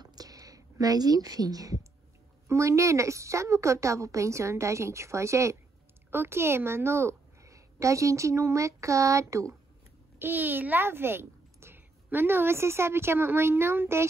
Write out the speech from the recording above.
Mas enfim. Menina, sabe o que eu tava pensando da gente fazer? O que, Manu? Da gente ir no mercado. E lá vem. Manu, você sabe que a mamãe não deixa.